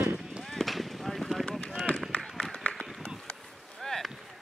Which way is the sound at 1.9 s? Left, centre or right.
Left.